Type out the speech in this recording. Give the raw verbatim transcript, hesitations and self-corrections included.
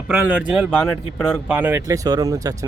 Apron original. బానట్కి ఇప్పటివరకు పాన పెట్టలే, షోరూమ్ నుంచి వచ్చిన.